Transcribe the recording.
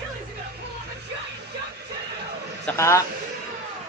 Saka.